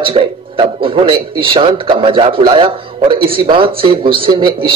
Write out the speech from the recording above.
गए। तब उन्होंने ईशांत का मजाक उड़ाया और इसी बात से गुस्से में।